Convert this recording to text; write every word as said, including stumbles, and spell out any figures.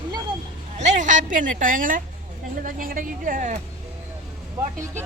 വളരെ ഹാപ്പിയാണ് കേട്ടോ. ഞങ്ങൾ ഞങ്ങൾ ഞങ്ങളുടെ ഈ ബോട്ടിലേക്ക്.